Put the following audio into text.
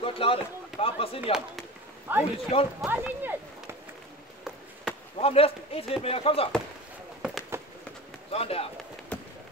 Godt klare det. Bare pres ind i ham. Brug dit skjold. Du har ham næsten. Et hit mere. Kom så. Sådan der.